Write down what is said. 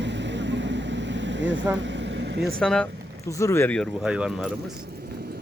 İnsana huzur veriyor bu hayvanlarımız.